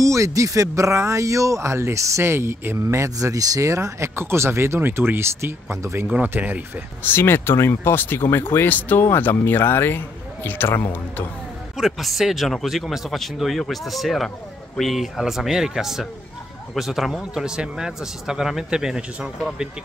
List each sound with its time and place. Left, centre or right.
0.0 s speech: right
2.9 s speech: right
3.6 s speech: right
6.2 s speech: right
7.0 s speech: left
9.0 s speech: left
11.7 s speech: centre